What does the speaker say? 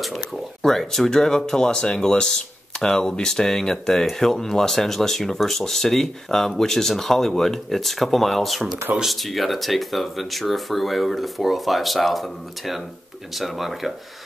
That's really cool. Right, so we drive up to Los Angeles. We'll be staying at the Hilton Los Angeles Universal City, which is in Hollywood. It's a couple miles from the coast. You got to take the Ventura Freeway over to the 405 South and then the 10 in Santa Monica.